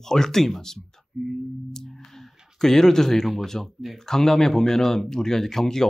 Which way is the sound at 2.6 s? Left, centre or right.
Centre.